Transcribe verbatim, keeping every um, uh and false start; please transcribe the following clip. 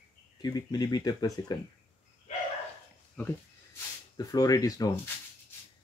cubic millimeter per second. Okay, the flow rate is known.